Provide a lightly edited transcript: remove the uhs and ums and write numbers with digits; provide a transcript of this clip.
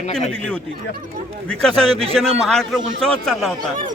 दिली होती. विकासाच्या दिशेनं महाराष्ट्र उंचावत चालला होता.